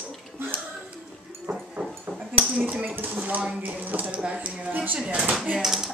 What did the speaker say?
I think we need to make this a drawing game instead of acting it out. Pictionary. Yeah.